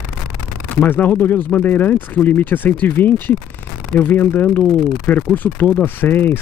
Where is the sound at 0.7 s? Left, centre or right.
Left.